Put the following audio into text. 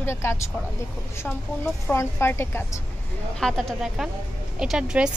জুড়ে কাজ করা, দেখুন সম্পূর্ণ ফ্রন্ট পার্টে কাজ। হাতাটা দেখান, এটা ড্রেস।